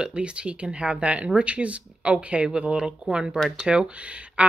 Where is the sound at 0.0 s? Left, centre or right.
Right.